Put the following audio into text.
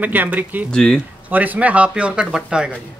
में कैम्ब्रिक की जी, और इसमें हाफ प्योर का दुपट्टा आएगा ये।